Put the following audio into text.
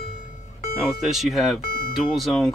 Now with this you have dual zone